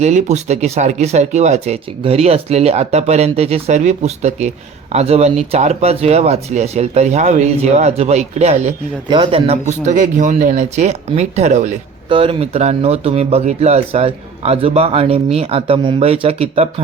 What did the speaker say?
असलेली पुस्तके सारखी सारखी वाचायचे. घरी असलेले आतापर्यंतचे सर्व पुस्तके आजोबांनी 4-5 वेळा वाचली असेल. तर ह्यावेळी जेव्हा आजोबा इकडे आले तेव्हा त्यांना पुस्तके घेऊन देण्याचे मी ठरवले. तर मित्रांनो, तुम्ही बघितलं असाल, आजोबा आणि मी आता मुंबईच्या किताबखान्यात.